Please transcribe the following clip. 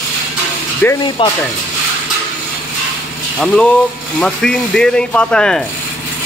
दे नहीं पाते हैं, हम लोग मशीन दे नहीं पाते हैं।